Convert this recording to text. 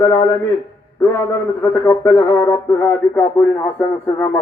Alemin. Dualarımızı fetekabbelha Rabbuha bi kabulün hasenin sırrına.